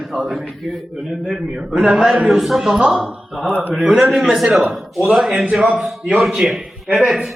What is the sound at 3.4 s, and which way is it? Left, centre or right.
A man's voice, right.